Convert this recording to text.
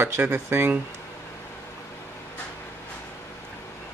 Touch anything.